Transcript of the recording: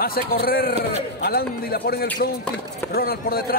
Hace correr a Landy, la pone en el frontis. Ronald por detrás.